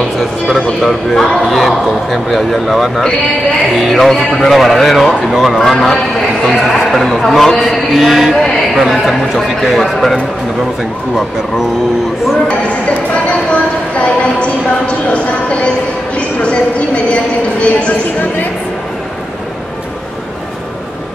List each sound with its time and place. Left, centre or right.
0.2 s a man's voice: centre
5.6 s a man's voice: centre
8.4 s a sound: centre
8.8 s a man's voice: centre
12.4 s a woman's voice: left